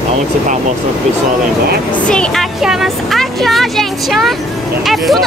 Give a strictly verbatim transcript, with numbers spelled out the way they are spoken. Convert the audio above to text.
Aonde você tá mostrando pro pessoal lá embaixo? Sim, aqui ó, mas aqui ó, gente, ó. É tudo.